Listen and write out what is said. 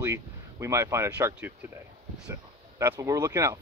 We might find a shark tooth today. So that's what we're looking out